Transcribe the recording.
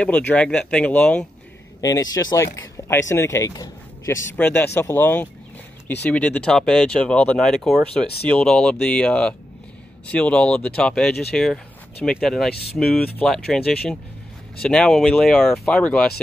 Able to drag that thing along, and it's just like icing in a cake. Just spread that stuff along. You see we did the top edge of all the Nidacore, so it sealed all of the top edges here to make that a nice smooth flat transition. So now when we lay our fiberglass